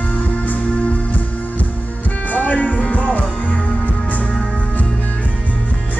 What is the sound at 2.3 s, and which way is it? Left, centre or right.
Music, left.